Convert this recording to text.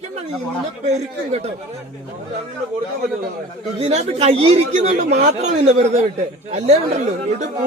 നിന്നെ പെരുക്കും കേട്ടോ. ഇതിനകത്ത് കൈയിരിക്കുന്നുണ്ട് മാത്രം നിന്നെ വെറുതെ വിട്ട്, അല്ലേ ഉണ്ടല്ലോ. ഇത്.